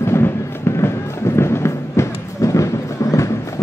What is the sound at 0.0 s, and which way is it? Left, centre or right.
Music, left.